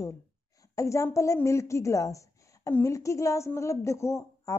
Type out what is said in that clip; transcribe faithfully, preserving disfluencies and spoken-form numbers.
Example है milky glass. अब milky glass मतलब देखो आप।